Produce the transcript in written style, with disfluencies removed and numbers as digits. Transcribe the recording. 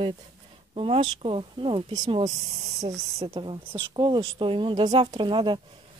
Бумажку, ну, письмо со школы, что ему до завтра надо.